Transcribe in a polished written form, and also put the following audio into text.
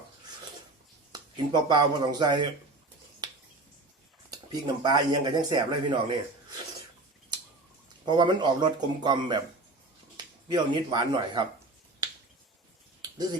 กินเปล่าๆบ่ต้องใส่ พริกน้ำปลาอีหยังก็ยังแซ่บเลยพี่น้องนี่ เพราะว่ามันออกรสกลมกล่อมแบบ เปรี้ยวนิดหวานหน่อยครับ หรือสิ